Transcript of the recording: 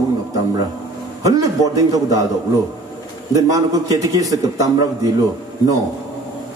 Tamra. Halle boarding to dal do lo. Then manu ko catechist ke tamra di lo. No.